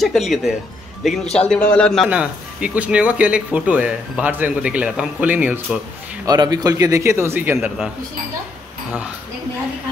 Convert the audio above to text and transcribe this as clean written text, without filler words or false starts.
Check कर लिए थे, लेकिन विशाल देवड़ा वाला ना ना कि कुछ नहीं होगा, केवल एक फ़ोटो है, बाहर से हमको देखने लगा, तो हम खोले नहीं उसको, और अभी खोल के देखिए तो उसी के अंदर था। हाँ।